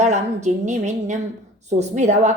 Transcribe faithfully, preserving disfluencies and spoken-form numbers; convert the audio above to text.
ചിന്നിമിന്നും Sushmita.